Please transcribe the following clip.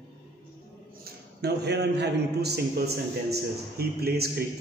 Now here I'm having two simple sentences. He plays cricket.